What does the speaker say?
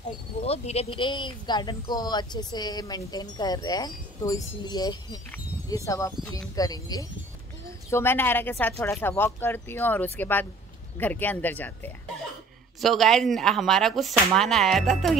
वो धीरे धीरे इस गार्डन को अच्छे से मेंटेन कर रहे हैं, तो इसलिए ये सब आप क्लीन करेंगे। सो मैं नायरा के साथ थोड़ा सा वॉक करती हूँ और उसके बाद घर के अंदर जाते हैं। सो गाइस, हमारा कुछ सामान आया था तो।